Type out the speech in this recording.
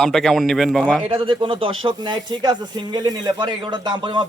দামটা কেমন নেবেন মামা? এটা যদি কোনো দর্শক নেয়, ঠিক আছে, সিঙ্গেলি নিলে পরে এগুলোর দাম পড়বে।